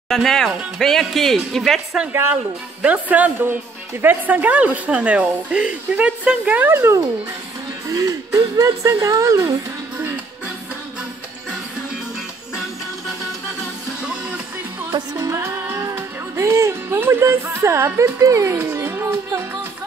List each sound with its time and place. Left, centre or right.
0.1 s speech: centre
2.8 s speech: centre
6.7 s speech: right
7.9 s speech: right
14.9 s music: right
17.2 s speech: right
18.6 s music: right